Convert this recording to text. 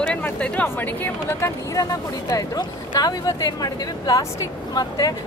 ಅವ್ರೇನ್ ಮಾಡ್ತಾ ಇದ್ರು, ಆ ಮಡಿಕೆಯ ಮೂಲಕ ನೀರನ್ನ ಕುಡಿತಾ ಇದ್ರು. ನಾವಿವತ್ತೇನ್ ಮಾಡಿದೀವಿ, ಪ್ಲಾಸ್ಟಿಕ್ ಮತ್ತೆ